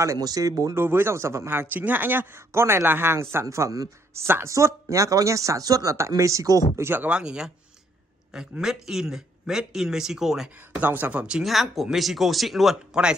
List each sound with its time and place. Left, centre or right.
0.2 s speech: right
0.7 s speech: right
3.4 s speech: right
5.9 s speech: right
6.8 s speech: right
7.1 s speech: centre
10.8 s speech: right
11.4 s speech: centre